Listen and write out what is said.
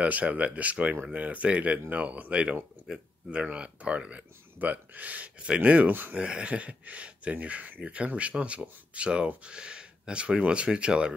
Does have that disclaimer. Then if they didn't know, they're not part of it. But if they knew, then you're kind of responsible. So that's what he wants me to tell everybody.